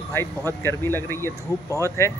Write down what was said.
भाई बहुत गर्मी लग रही है, धूप बहुत है।